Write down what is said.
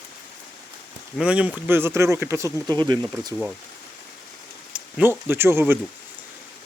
Ми на ньому хоч би за 3 роки 500 мотогодин напрацювали. Ну, до чого веду?